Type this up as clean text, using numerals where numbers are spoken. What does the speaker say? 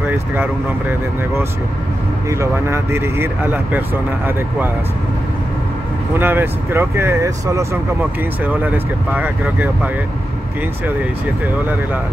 Registrar un nombre de negocio y lo van a dirigir a las personas adecuadas. Una vez, creo que solo son como 15 dólares que paga, creo que yo pagué 15 o 17 dólares.